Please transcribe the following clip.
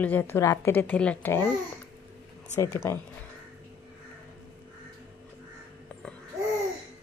ଯେହେତୁ ରାତିରେ ଥିଲା ଟ୍ରେନ୍, ସେଇଥିପାଇଁ।